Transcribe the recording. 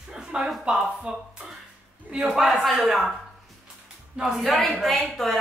Ma che paffo. Io passo. Allora, no, si il loro intento era.